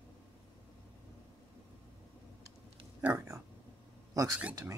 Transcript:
There we go. Looks good to me.